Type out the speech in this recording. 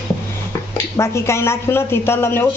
બાકી કાંઈ નાખ્યું નથી. તલ અમને.